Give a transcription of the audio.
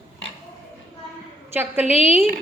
ચકલી.